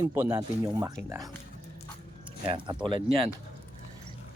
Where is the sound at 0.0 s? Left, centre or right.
Centre.